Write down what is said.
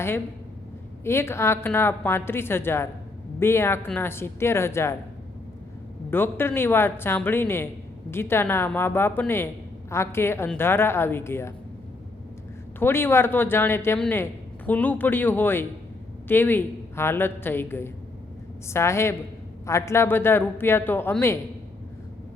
સાહેબ, એક આંખના 35,000, બે આંખના 70,000. ડૉક્ટરની વાત સાંભળીને ગીતાના મા-બાપને આંખે અંધારા આવી ગયા. થોડીવાર તો જાણે તેમને ફૂલું પડ્યું હોય તેવી હાલત થઈ ગઈ. સાહેબ, આટલા બધા રૂપિયા તો અમે